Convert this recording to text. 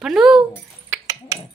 పండు.